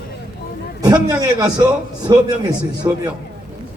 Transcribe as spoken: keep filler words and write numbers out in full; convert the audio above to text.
평양에 가서 서명했어요. 서명.